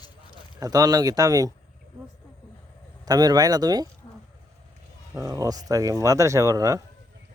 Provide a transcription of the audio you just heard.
আর তোমার নাম কি? তামিম। তামির ভাই না তুমি? মোস্তাকিম। মাদ্রাসায় পড়ো না?